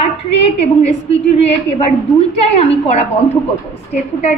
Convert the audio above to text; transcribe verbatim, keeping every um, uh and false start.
Heart rate এবং respiratory rate এবার দুইটাই আমি করা বন্ধ করবো। স্টেথোটা।